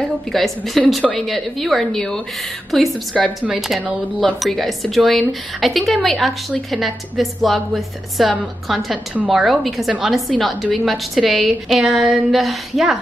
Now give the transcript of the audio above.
I hope you guys have been enjoying it. If you are new, please subscribe to my channel. Would love for you guys to join. I think I might actually connect this vlog with some content tomorrow because I'm honestly not doing much today. And yeah,